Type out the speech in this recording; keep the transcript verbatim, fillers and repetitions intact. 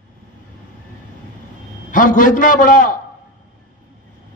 हमको इतना बड़ा।